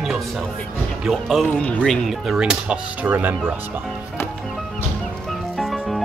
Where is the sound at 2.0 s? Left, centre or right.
Centre.